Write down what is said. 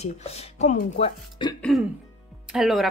Comunque, allora,